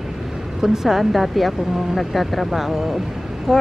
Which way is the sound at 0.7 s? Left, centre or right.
Centre.